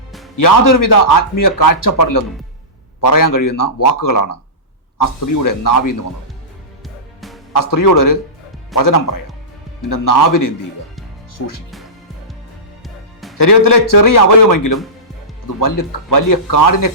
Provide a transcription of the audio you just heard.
യാതൊരുവിധ ആത്മീയ കാഴ്ചപ്പാടില്ലെന്നും പറയാൻ കഴിയുന്ന വാക്കുകളാണ് ആ സ്ത്രീയുടെ നാവിൽ നിന്ന് വന്നത്. ആ സ്ത്രീയോടൊരു വചനം പറയാം, നിന്റെ നാവിനെ എന്ത് ചെയ്യുക? സൂക്ഷിക്കുക. ശരീരത്തിലെ ചെറിയ അവയവമെങ്കിലും അത് വലിയ വലിയ കാടിനെ.